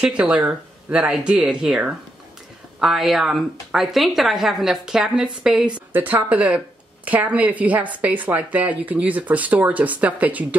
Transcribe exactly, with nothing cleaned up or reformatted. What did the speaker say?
Particular that I did here. I, um, I think that I have enough cabinet space. The top of the cabinet, if you have space like that, you can use it for storage of stuff that you don't.